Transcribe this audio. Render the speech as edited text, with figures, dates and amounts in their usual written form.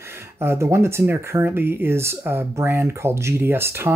The one that's in there currently is a brand called GDS.